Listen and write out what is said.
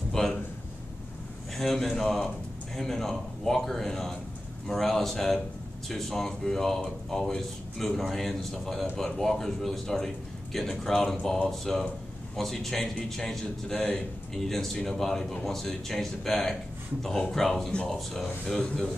But him and Walker and Morales had two songs we were all always moving our hands and stuff like that. But Walker's really started getting the crowd involved. So once he changed it today, and you didn't see nobody. But once he changed it back, the whole crowd was involved. So it was.